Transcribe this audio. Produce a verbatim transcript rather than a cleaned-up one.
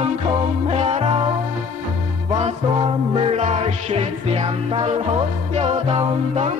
Komm herauf. Wenn's du einmal ein schönes Dirndl hast, ja dann, dann.